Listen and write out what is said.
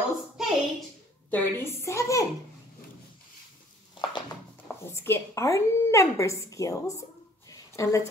Page 37. Let's get our number skills and let's